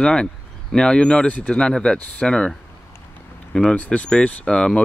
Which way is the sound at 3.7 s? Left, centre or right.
Left.